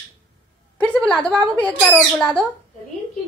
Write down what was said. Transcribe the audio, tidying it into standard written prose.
फिर से बुला दो बाबू भी, एक बार और बुला दो।